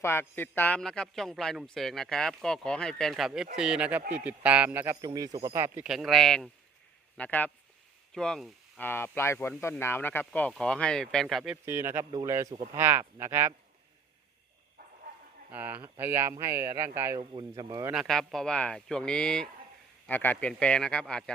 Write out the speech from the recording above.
ฝากติดตามนะครับช่องพลายหนุ่มเสกนะครับ ก็ขอให้แฟนคลับ FC นะครับที่ติดตามนะครับจงมีสุขภาพที่แข็งแรง นะครับ ช่วง ปลายฝนต้นหนาวนะครับ ก็ขอให้แฟนคลับ FC นะครับดูแลสุขภาพนะครับ พยายามให้ร่างกายอบอุ่นเสมอนะครับ เพราะว่าช่วงนี้ อากาศเปลี่ยนแปลงนะครับ อาจจะ